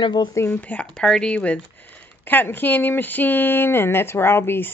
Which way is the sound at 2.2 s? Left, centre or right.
Left.